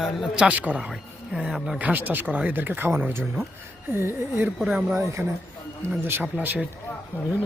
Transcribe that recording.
চাষ করা হয়, আপনার ঘাস চাষ করা হয় এদেরকে খাওয়ানোর জন্য। এরপরে আমরা এখানে যে শাপলা শেড বিভিন্ন।